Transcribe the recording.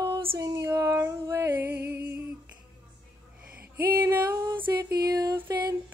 Knows when you're awake. He knows if you've been.